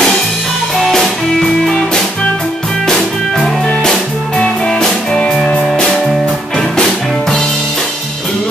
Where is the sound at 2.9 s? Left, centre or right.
Centre.